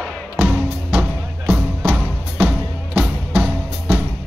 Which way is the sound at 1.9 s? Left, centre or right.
Centre.